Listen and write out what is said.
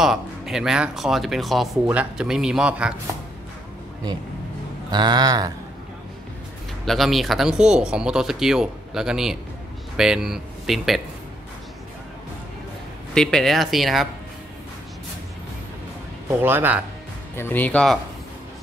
เห็นไหมฮะ คอจะเป็นคอ full แล้ว จะไม่มีหม้อพัก นี่ แล้วก็มีขาตั้งคู่ของ Moto Skill แล้วก็นี่เป็นตีนเป็ด ตีนเป็ด SRC นะครับ 600 บาท ทีนี้ก็